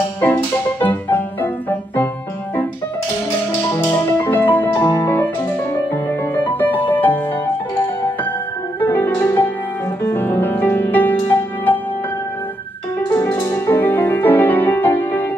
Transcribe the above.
(no speech)